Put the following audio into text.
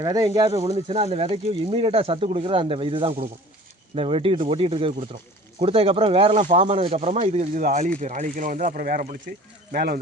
விதை எங்கேயாவது போய் விழுந்துச்சுன்னா அந்த விதைக்கு இம்மீடியட்டாக சத்து கொடுக்குறது அந்த இதுதான் கொடுக்கும். இந்த வெட்டிக்கிட்டு ஒட்டிக்கிட்டு இருக்கிறது கொடுத்துரும். கொடுத்ததுக்கப்புறம் வேறெல்லாம் ஃபார்ம் ஆனதுக்கப்புறமா இது அழுகி போயிடும். அழுகி வந்து அப்புறம் வேறு பிடிச்சி மேலே வந்து.